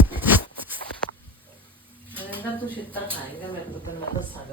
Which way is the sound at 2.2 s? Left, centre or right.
Centre.